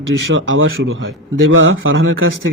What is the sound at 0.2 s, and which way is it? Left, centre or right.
Speech, right.